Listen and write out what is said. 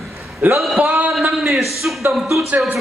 Lalpa nangni sukdamtu cheu chu.